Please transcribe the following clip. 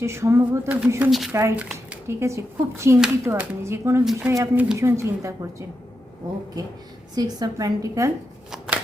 সম্ভবত ভীষণ টাইট, ঠিক আছে? খুব চিন্তিত আপনি, যে কোনো বিষয়ে আপনি ভীষণ চিন্তা করছেন। ওকে, six of pentacle.